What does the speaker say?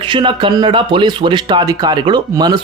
Dakshina Kannada police ವರಿಷ್ಠಾಧಿಕಾರಿಗಳು ಮನಸ್ಸು.